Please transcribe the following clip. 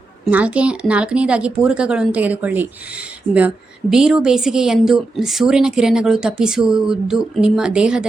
ನಾಲ್ಕನೇದಾಗಿ ಪೂರಕಗಳನ್ನು ತೆಗೆದುಕೊಳ್ಳಿ. ಬೀರು ಬೇಸಿಗೆ ಎಂದು ಸೂರ್ಯನ ಕಿರಣಗಳು ತಪ್ಪಿಸುವುದು ನಿಮ್ಮ ದೇಹದ.